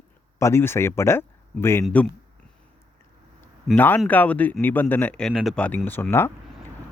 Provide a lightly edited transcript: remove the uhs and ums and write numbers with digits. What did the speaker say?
பதிவு செய்யப்பட வேண்டும். நான்காவது நிபந்தனை என்னென்னு பார்த்தீங்கன்னு சொன்னால்,